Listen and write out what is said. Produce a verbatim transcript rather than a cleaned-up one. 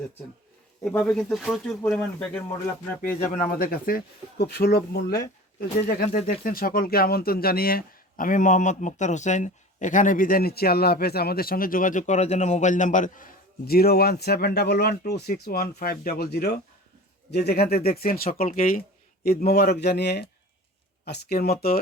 যাচ্ছেন। এভাবে কিন্তু প্রচুর পরিমাণ ব্যাগের মডেল আপনারা পেয়ে যাবেন আমাদের কাছে খুব সুলভ মূল্যে। তো যে যেখান থেকে দেখছেন সকলকে আমন্ত্রণ জানিয়ে আমি মোহাম্মদ মুক্তার হোসেন এখানে বিদায় নিচ্ছি। আল্লাহ হাফেজ। আমাদের সঙ্গে যোগাযোগ করার জন্য mobile number zero one seven double one two six one five double zero. যে যেখান থেকে দেখছেন সকলকেই ঈদ মোবারক জানিয়ে আজকের মতো।